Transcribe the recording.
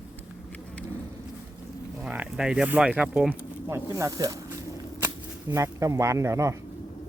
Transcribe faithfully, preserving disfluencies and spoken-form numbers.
ว้ายได้เรียบร้อยครับผม หอยขึ้นหนักเถอะ นักน้ำหวานเดี๋ยวเนาะ